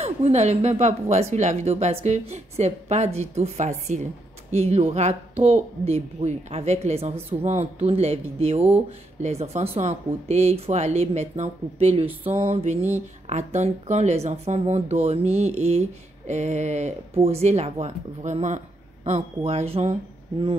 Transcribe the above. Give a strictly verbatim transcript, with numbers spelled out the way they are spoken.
Vous n'allez même pas pouvoir suivre la vidéo parce que c'est pas du tout facile. Il aura trop de bruit avec les enfants. Souvent, on tourne les vidéos, les enfants sont à côté. Il faut aller maintenant couper le son, venir attendre quand les enfants vont dormir et euh, poser la voix. Vraiment, encourageons-nous.